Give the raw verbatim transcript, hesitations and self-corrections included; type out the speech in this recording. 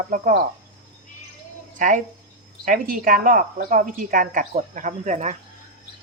แล้วก็ ใช้ใช้วิธีการลอกแล้วก็วิธีการกัดกดนะครับเพื่อนๆนะ